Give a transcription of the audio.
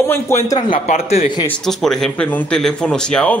¿Cómo encuentras la parte de gestos, por ejemplo, en un teléfono Xiaomi?